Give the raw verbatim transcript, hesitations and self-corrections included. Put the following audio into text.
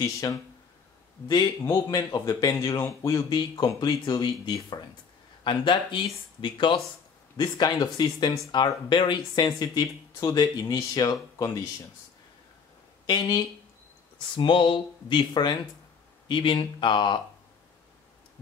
The movement of the pendulum will be completely different. And that is because this kind of systems are very sensitive to the initial conditions. Any small difference, even a